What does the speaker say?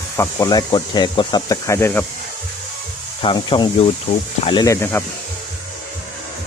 ฝากกดไลค์กดแชร์กด subscribe ด้วยนะครับ ทางช่อง YouTube ถ่ายเล่นๆนะครับ